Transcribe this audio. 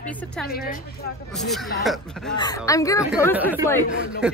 September. I'm gonna post this like.